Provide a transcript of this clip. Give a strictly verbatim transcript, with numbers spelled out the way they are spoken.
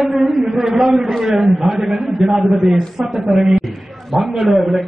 இன்றைய விழாவினுடைய நாயகன் ஜனாதிபதி சட்டத்தரணி மங்கள விளக்கு.